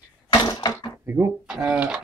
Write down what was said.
There you go.